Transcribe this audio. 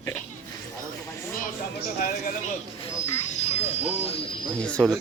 ही.